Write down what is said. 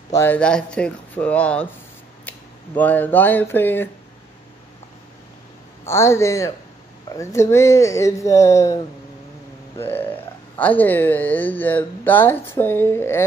But that's it for us. But in my opinion, I think to me it's I think it's a bad thing.